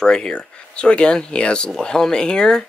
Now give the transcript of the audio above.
Right here. So again, he has a little helmet here.